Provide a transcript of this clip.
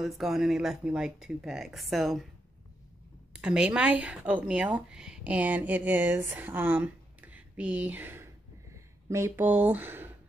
Is gone and they left me like 2 packs. So I made my oatmeal, and it is the maple.